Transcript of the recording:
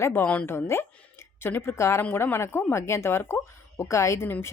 బాగుంటుంది. చూడండి, ఇప్పుడు కారం కూడా మనకు మగ్గేంత వరకు ఒక 5 నిమిషాలు.